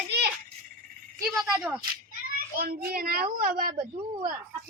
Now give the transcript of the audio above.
કી બકા જો. ઓમજી અને આવું હવે આ બધું.